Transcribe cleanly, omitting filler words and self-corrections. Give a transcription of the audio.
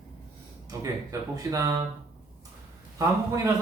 오케이, 자, 봅시다. 다음 부분이라서.